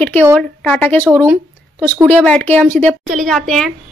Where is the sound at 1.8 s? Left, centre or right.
Centre.